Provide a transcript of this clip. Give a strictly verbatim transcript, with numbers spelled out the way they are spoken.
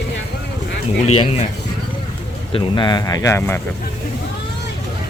หนูเลี้ยงนะ แต่หนูนาหายากมากครับ